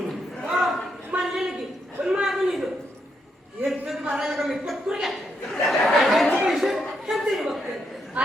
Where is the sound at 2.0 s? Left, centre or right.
Centre.